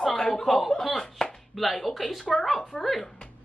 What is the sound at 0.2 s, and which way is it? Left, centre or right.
Chuckle, centre.